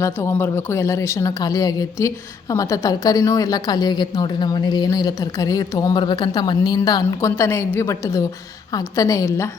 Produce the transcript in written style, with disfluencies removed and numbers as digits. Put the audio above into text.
ತೊಗೊಂಬರ್ಬೇಕು. ಎಲ್ಲ ರೇಷನ್ನು ಖಾಲಿ ಆಗೈತಿ. ಮತ್ತು ತರಕಾರಿನೂ ಎಲ್ಲ ಖಾಲಿ ಆಗೈತೆ ನೋಡಿರಿ. ನಮ್ಮ ಮನೇಲಿ ಏನೂ ಇಲ್ಲ ತರಕಾರಿ. ತೊಗೊಂಬರ್ಬೇಕಂತ ಮೊನ್ನೆಯಿಂದ ಅನ್ಕೊತಾನೆ ಇದ್ವಿ, ಬಟ್ ಅದು ಆಗ್ತಾನೇ ಇಲ್ಲ.